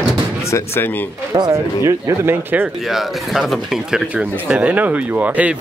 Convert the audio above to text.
Say me. All right. You're the main character. Yeah, kind of the main character in this. Hey, they know who you are. Hey,